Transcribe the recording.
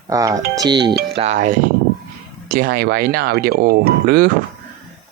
ที่ไลน์ ที่ให้ไว้หน้าวิดีโอหรือ